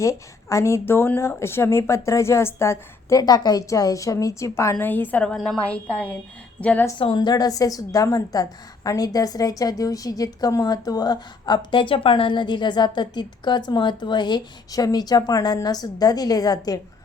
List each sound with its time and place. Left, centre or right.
0.0 s speech: left
3.2 s a woman's voice: left
4.8 s a woman's voice: left
7.1 s a woman's voice: left